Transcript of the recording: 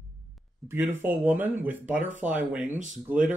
Beautiful woman with butterfly wings, glitter.